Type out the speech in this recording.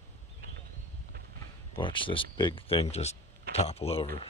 Watch this big thing just topple over.